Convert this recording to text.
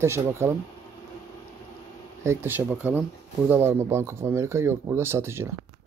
Hektaş'a bakalım. Hektaş'a bakalım. Burada var mı Bank of America? Yok. Burada satıcılı.